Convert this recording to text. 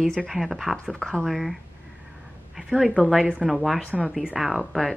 These are kind of the pops of color. I feel like the light is gonna wash some of these out, but